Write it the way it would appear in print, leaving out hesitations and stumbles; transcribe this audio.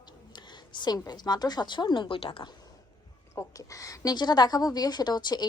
Same price, মাত্র 790 টাকা। ওকে, next যেটা দেখাবো বিয়ে সেটা হচ্ছে।